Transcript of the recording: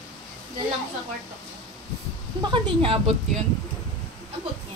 Diyan lang sa kwarto. Baka di niya abot yun. Abot niya.